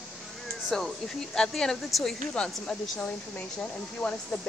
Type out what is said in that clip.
So if you, at the end of the tour, if you want some additional information and if you want to see the